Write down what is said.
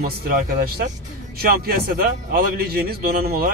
Olmasıdır arkadaşlar. Şu an piyasada alabileceğiniz donanım olarak.